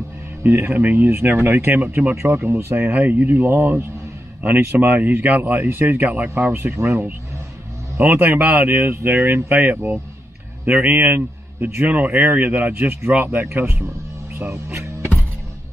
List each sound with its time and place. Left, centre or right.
0.4 s a man's voice: right